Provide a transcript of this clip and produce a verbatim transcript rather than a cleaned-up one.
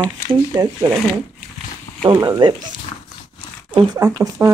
I think that's what I have on my lips. If I can find.